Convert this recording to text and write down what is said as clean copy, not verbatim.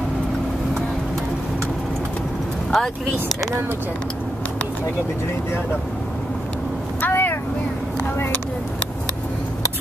Ah, Chris, ano mo dyan? Ay, ka video hindi anak. Aware, aware, aware, dude.